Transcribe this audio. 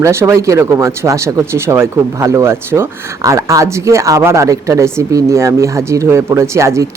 তোমরা সবাই কীরকম আছো? আশা করছি সবাই খুব ভালো আছো। আর আজকে আবার আরেকটা রেসিপি নিয়ে আমি হাজির হয়ে পড়েছি। আজকে